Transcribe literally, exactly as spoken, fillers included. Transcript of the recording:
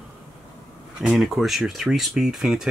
And of course your three-speed fantastic.